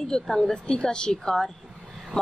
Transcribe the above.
जो तंगदस्ती का शिकार हैं।